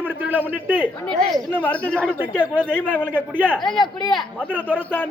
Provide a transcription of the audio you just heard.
திருவிழா முன்னிட்டு இன்னும் அடுத்தது குலத்துக்கே குல தெய்வமாக விளங்கக்கூடிய மதுரை துரைசாமி.